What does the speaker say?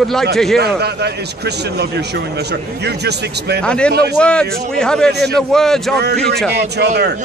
Would like to hear. That is Christian love you're showing there, sir. You just explained. And in the words, we have it in the words of Peter. Each other.